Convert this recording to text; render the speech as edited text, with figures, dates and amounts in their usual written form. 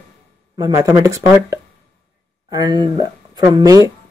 my mathematics part, and from May